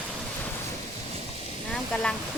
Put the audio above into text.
น้ำกำลัง